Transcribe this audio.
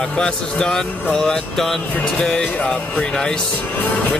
Class is done, all that done for today. Pretty nice.